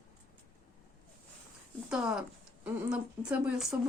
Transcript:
Та, це бо я з собою.